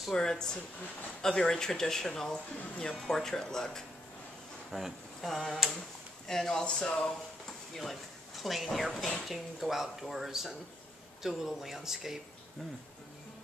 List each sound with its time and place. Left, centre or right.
0.1 s speech: centre
4.6 s speech: centre
7.7 s speech: centre